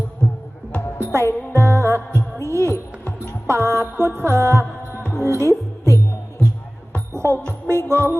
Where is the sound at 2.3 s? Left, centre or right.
Right.